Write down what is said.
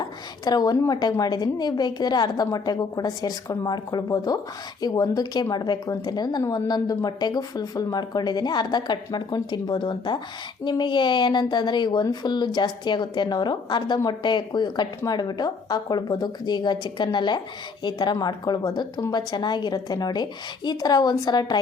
ಈ ಥರ ಒಂದು ಮೊಟ್ಟೆಗೆ ಮಾಡಿದ್ದೀನಿ. ನೀವು ಬೇಕಿದ್ರೆ ಅರ್ಧ ಮೊಟ್ಟೆಗೂ ಕೂಡ ಸೇರಿಸ್ಕೊಂಡು ಮಾಡ್ಕೊಳ್ಬೋದು. ಈಗ ಒಂದಕ್ಕೆ ಮಾಡಬೇಕು ಅಂತಂದರೆ ನಾನು ಒಂದೊಂದು ಮೊಟ್ಟೆಗೂ ಫುಲ್ ಫುಲ್ ಮಾಡ್ಕೊಂಡಿದ್ದೀನಿ. ಅರ್ಧ ಕಟ್ ಮಾಡ್ಕೊಂಡು ತಿನ್ಬೋದು ಅಂತ. ನಿಮಗೆ ಏನಂತಂದರೆ ಈಗ ಒಂದು ಫುಲ್ಲು ಜಾಸ್ತಿ ಆಗುತ್ತೆ ಅನ್ನೋರು ಅರ್ಧ ಮೊಟ್ಟೆ ಕಟ್ ಮಾಡಿಬಿಟ್ಟು ಹಾಕ್ಕೊಳ್ಬೋದು. ಈಗ ಚಿಕನ್ನಲ್ಲೇ ಈ ಥರ ಮಾಡ್ಕೊಳ್ಬೋದು, ತುಂಬ ಚೆನ್ನಾಗಿರುತ್ತೆ ನೋಡಿ. ಈ ಥರ ಒಂದು ಸಲ ಟ್ರೈ.